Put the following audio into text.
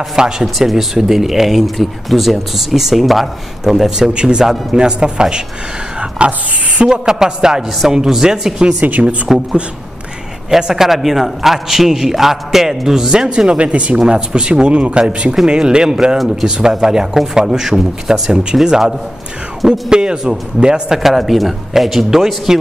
A faixa de serviço dele é entre 200 e 100 bar, então deve ser utilizado nesta faixa. A sua capacidade são 215 centímetros cúbicos. Essa carabina atinge até 295 metros por segundo no calibre 5,5, lembrando que isso vai variar conforme o chumbo que está sendo utilizado. O peso desta carabina é de 2,5 kg.